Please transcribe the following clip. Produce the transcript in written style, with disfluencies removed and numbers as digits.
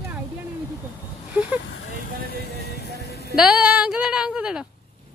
দাঁড়া আঙ্কেল, দাঁড়া আঙ্কেল, দাঁড়া।